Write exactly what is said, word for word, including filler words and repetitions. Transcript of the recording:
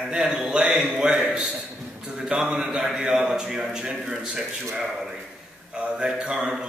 And then laying waste to the dominant ideology on gender and sexuality uh, that currently.